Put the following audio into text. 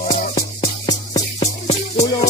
Uyo.